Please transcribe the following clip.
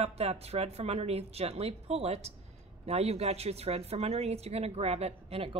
Up that thread from underneath, gently pull it. Now you've got your thread from underneath, you're going to grab it and it goes.